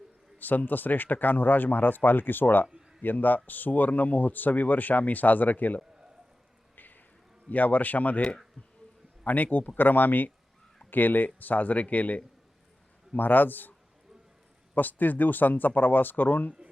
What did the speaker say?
संतश्रेष्ठ कान्होराज महाराज पालखी सोहळा यंदा सुवर्ण महोत्सवी वर्ष आम्ही साजरं केलं. या वर्षामध्ये अनेक उपक्रम आम्ही केले, साजरे केले. महाराज 35 दिवसांचा प्रवास करून.